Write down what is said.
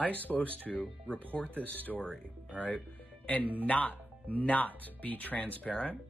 I supposed to report this story, all right, and not be transparent?